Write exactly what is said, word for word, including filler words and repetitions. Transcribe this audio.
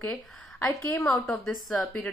Okay, I came out of this uh, period.